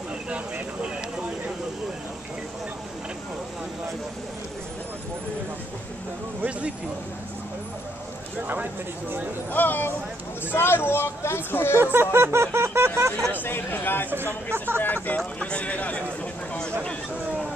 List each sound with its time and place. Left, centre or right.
8.4 s speech: right
9.5 s speech: left
11.8 s speech: right
13.3 s speech: left
14.1 s speech: right
15.1 s speech: left